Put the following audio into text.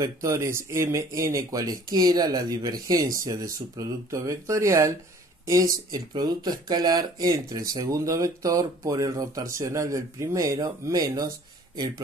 Vectores mn cualesquiera, la divergencia de su producto vectorial es el producto escalar entre el segundo vector por el rotacional del primero menos el